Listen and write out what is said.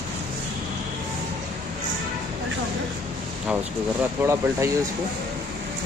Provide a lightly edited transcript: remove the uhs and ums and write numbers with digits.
हाँ, उसको ज़रा थोड़ा पलटाइए उसको।